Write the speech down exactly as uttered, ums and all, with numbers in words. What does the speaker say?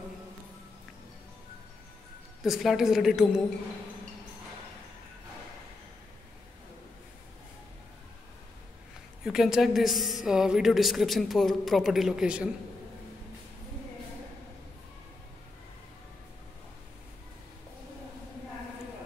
This flat is ready to move. You can check this, uh, video description for property location.